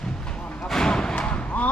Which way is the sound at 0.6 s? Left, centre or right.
Centre.